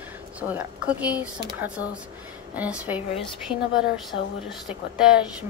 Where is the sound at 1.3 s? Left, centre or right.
Centre.